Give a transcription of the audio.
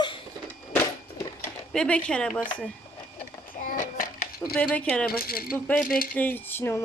Bebek arabası. Bu bebek arabası. Bu bebekler için olan.